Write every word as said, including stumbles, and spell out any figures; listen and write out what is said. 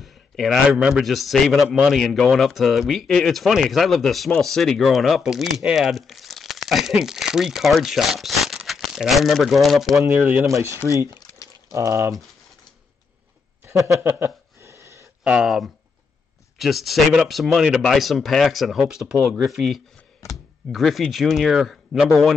And I remember just saving up money and going up to, we. It's funny because I lived in a small city growing up, but we had, I think, three card shops. And I remember going up one near the end of my street. Um, um, just saving up some money to buy some packs in hopes to pull a Griffey, Griffey Junior number one.